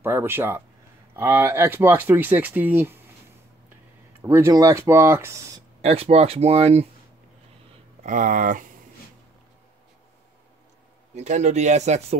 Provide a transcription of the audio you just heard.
Barbershop. Xbox 360, original Xbox, Xbox One, Nintendo DS, that's the